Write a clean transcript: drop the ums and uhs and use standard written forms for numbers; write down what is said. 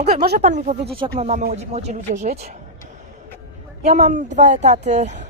Może pan mi powiedzieć, jak my mamy młodzi ludzie żyć? Ja mam dwa etaty.